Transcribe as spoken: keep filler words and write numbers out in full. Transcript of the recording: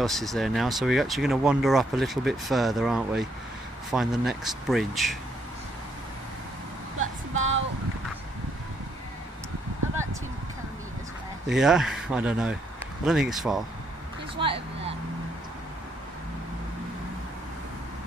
Else is there now, so we're actually going to wander up a little bit further, aren't we? Find the next bridge. That's about about two kilometres away. Yeah, I don't know. I don't think it's far. It's right over there.